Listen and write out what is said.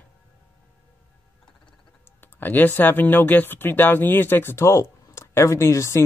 I guess having no guests for 3,000 years takes a toll. Everything just seems